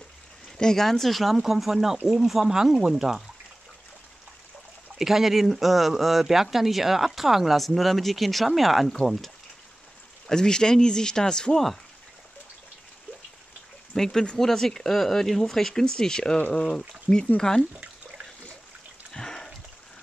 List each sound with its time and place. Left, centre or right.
0.6 s speech: centre
0.8 s speech: centre
4.9 s speech: centre
10.2 s speech: centre
13.9 s speech: centre
17.4 s speech: centre
19.1 s a sound: centre